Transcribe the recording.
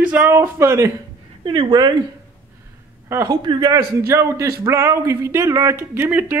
It's all funny. Anyway, I hope you guys enjoyed this vlog. If you did like it, give me a